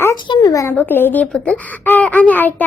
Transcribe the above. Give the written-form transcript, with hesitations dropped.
আজকে আমি বানাবো ক্লে দিয়ে পুতুল। আর আমি আরেকটা